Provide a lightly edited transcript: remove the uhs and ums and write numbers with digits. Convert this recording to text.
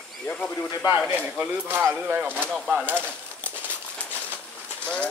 เดี๋ยวเข้าไปดูในบ้านเนี่ยเขาลื้อผ้าลื้ออะไรออกมานอกบ้านแล้วเนี่ย